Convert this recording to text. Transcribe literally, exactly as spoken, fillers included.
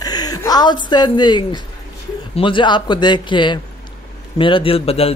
Outstanding. मुझे आपको देख के मेरा दिल बदल।